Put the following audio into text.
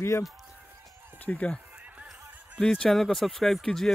है, ठीक है। प्लीज़ चैनल को सब्सक्राइब कीजिए।